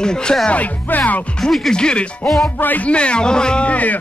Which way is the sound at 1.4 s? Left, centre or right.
Centre.